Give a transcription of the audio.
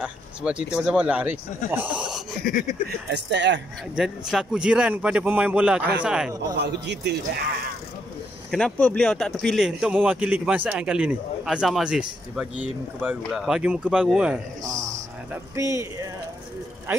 Sebab cerita pasal bola ni. Oh. Hashtag lah. Jadi selaku jiran kepada pemain bola kebangsaan. Oh, baru cerita. Kenapa beliau tak terpilih untuk mewakili kebangsaan kali ni? Azam Aziz. Dia bagi muka baru lah. Bagi muka baru lah. Tapi hari